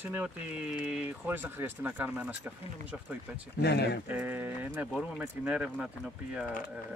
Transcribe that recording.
Είναι ότι χωρίς να χρειαστεί να κάνουμε ανασκαφή, νομίζω αυτό είπε έτσι. Ναι. Ναι, μπορούμε με την έρευνα την οποία